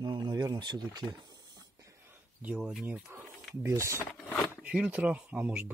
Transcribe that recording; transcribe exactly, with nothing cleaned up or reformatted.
Но, наверное, все-таки дело не без фильтра, а может быть.